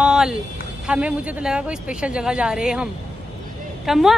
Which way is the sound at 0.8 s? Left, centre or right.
Centre.